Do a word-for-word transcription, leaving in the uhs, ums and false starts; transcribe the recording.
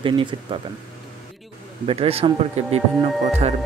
Benefit পাবেন। Battery সম্পর্কে বিভিন্ন কথার।